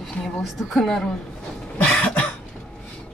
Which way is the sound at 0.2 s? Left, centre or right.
Centre.